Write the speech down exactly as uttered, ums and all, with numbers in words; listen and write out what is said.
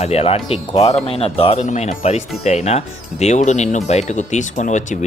అది ఎలాంటి ఘోరమైన దారుణమైన పరిస్థితి అయినా దేవుడు నిన్ను బయటకు తీసుకొని వచ్చి.